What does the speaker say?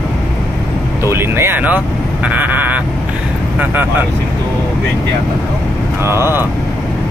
Tulin na yan, no? Mga 120 yata, no? Oo.